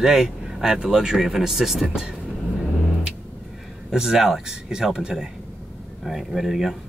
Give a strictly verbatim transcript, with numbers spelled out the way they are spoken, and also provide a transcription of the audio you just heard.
Today, I have the luxury of an assistant. This is Alex. He's helping today. All right, ready to go?